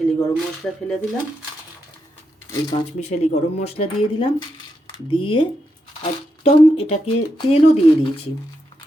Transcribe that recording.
গরম মশলা ফেলে দিলাম, এই পাঁচমিশালি গরম মশলা দিয়ে দিলাম, দিয়ে একদম এটাকে তেলও দিয়ে দিয়েছি।